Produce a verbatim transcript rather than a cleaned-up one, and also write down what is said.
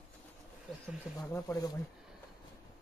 कसम से भागना पड़ेगा भाई।